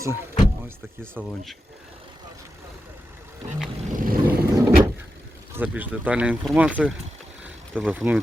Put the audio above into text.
Ось такий салончик. За більш детальною інформацією телефонуйте.